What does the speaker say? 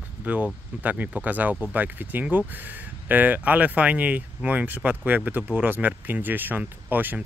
Było, tak mi pokazało po bike fittingu. Ale fajniej w moim przypadku jakby to był rozmiar 58.